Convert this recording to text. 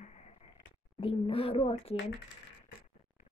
Din rochie.